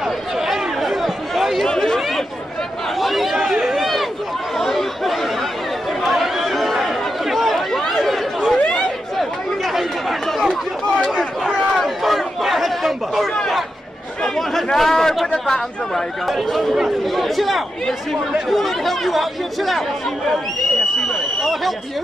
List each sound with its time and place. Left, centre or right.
0.5 s chatter: centre
1.7 s chatter: centre
3.0 s chatter: centre
3.5 s run: centre
4.6 s chatter: centre
12.0 s chatter: centre
14.2 s a man's voice: centre
17.0 s speech: centre
21.1 s a sound: centre